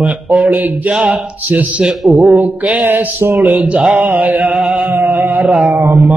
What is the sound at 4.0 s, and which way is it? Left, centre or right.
Mantra, right.